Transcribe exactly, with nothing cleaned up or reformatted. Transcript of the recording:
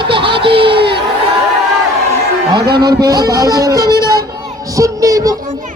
হাজির। আজানুর ভাইদের সুন্নি।